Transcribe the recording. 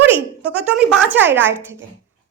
করি? তোকে তো আমি বাঁচাই রায়ের থেকে।